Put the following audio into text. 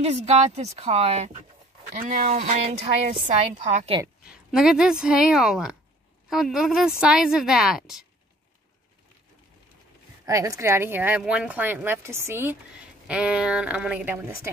I just got this car, and now my entire side pocket. Look at this hail. Look at the size of that. All right, let's get out of here. I have one client left to see, and I'm going to get done with this day.